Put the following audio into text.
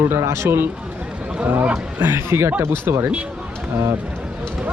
গরুটার আসল ফিগারটা বুঝতে পারেন।